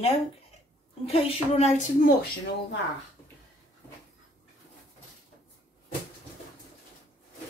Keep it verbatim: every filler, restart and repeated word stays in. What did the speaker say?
You know, in case you run out of mush and all that.